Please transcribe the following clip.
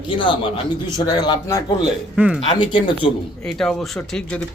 কিনা আমার, আমি 200 টাকা লাভ না করলে আমি কেমনে চলুম? এটা অবশ্য ঠিক, যদি।